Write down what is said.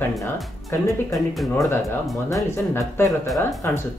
ಕಣ್ಣಲ್ಲಿ ಕಣ್ಣಿಟ್ಟು ನೋಡಿದಾಗ ಮೊನಾಲಿಸಾ ನಗ್ತಾ ಇರೋ ತರ ಕಾಣಿಸುತ್ತೆ.